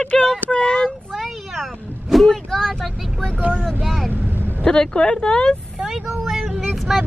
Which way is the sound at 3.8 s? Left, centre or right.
Centre.